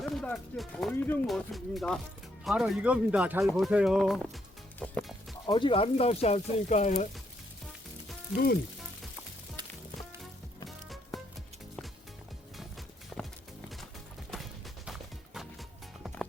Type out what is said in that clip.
아름답게 보이는 모습입니다. 바로 이겁니다. 잘 보세요. 아직 아름답지 않습니까? 눈.